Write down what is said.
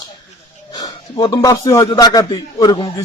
প্রথম ভাবছি হয়তো ডাকাতি ওরকম।